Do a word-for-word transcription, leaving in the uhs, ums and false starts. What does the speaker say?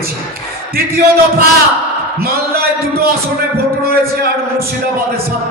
তৃতীয় দফা মালদায় দুটো আসনে ভোট রয়েছে আর মুর্শিদাবাদে সাত।